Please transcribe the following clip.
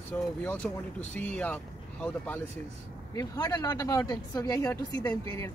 So we also wanted to see how the palace is. We've heard a lot about it, so we are here to see the Imperial.